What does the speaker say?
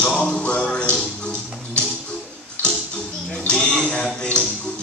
Don't worry. Be happy.